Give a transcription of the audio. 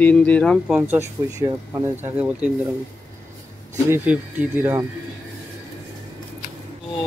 3 দিরহাম 50 পয়সা, মানে যাকে বল 3 দিরহাম, 350 দিরহাম। তো।